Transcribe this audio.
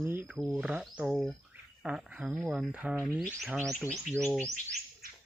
Dūrato, ahaṃ vandāmi dhātuyo,